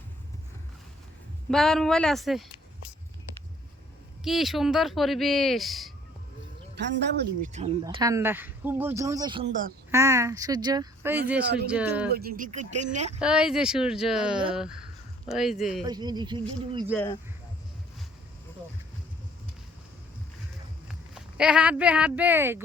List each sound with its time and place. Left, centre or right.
1.5 s speech: centre
4.2 s speech: centre
6.7 s speech: right
7.5 s speech: centre
9.9 s speech: centre
12.1 s speech: right
13.1 s speech: centre
15.8 s speech: centre
16.9 s speech: centre
20.8 s speech: centre